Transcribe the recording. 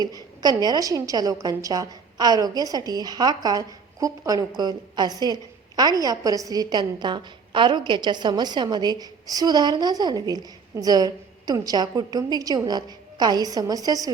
कन्या राशींच्या लोकांच्या आरोग्यासाठी हा काळ खूप अनुकूल असेल आणि या परिस्थितीत त्यांना आरोग्याच्या समस्यामध्ये सुधारणा जाणवेल. जर तुमच्या कौटुंबिक जीवनात काही समस्या सुरू.